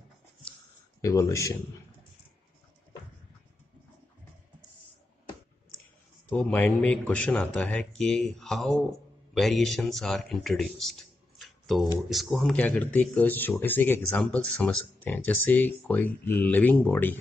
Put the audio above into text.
Evolution. तो mind में एक क्वेश्चन आता है कि how variations are introduced. तो इसको हम क्या करते हैं, एक छोटे से एक एग्जांपल से समझ सकते हैं। जैसे कोई लिविंग बॉडी है।